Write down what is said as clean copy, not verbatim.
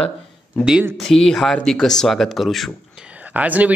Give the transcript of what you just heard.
દિલથી હાર્દિક સ્વાગત કરું છું. આજની